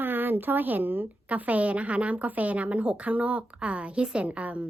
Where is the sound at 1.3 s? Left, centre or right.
Right.